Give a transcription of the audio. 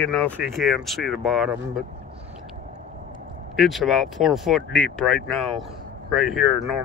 Enough you can't see the bottom, but it's about 4 foot deep right now, right here.